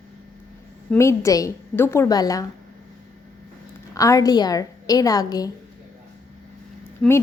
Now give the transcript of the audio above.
Mid day, দুপুরবেলা। Earlier, এর আগে।